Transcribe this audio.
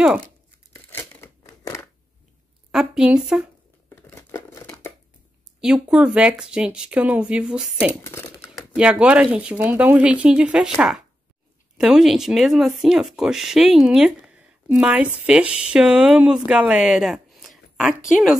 Ó, a pinça e o Curvex, gente, que eu não vivo sem. E agora, gente, vamos dar um jeitinho de fechar. Então, gente, mesmo assim, ó, ficou cheinha, mas fechamos, galera. Aqui, meus